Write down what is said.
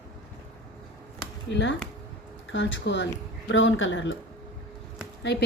ఇలా కాల్చుకోవాలి బ్రౌన్ కలర్లో. అయిపోయింది.